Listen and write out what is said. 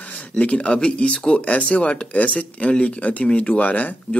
लेकिन अभी इसको ऐसे अथी में डुबा रहा है जो।